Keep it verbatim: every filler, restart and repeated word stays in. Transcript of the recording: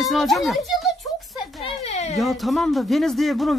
Alacağım ya. Acılı çok sever. Evet. Ya tamam da Wednesday'e bunu.